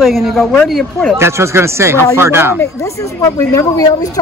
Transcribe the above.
And you go, where do you put it? That's what I was going to say. How far down? This is what we remember. We always